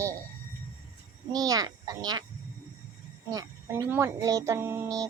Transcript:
เนี่ยตอนเนี้ย เนี่ยมันทั้งหมดเลยตอนนี้